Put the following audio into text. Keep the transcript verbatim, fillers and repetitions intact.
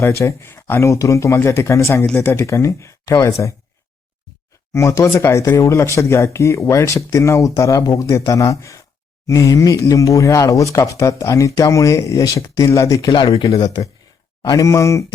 धरायचे आहे आणि उतरून तुम्हाला ज्या ठिकाणी सांगितलं त्या ठिकाणी ठेवायचं आहे. महत्त्वाचं काय तर एवढं लक्षात घ्या की वाईट शक्तींना उतारा भोग देताना नेहमी लिंबू हे आडवंच कापतात आणि त्यामुळे या शक्तींना देखील आडवे केलं जातं आणि मग.